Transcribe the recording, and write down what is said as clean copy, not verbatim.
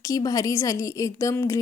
इतकी भारी झाली, एकदम.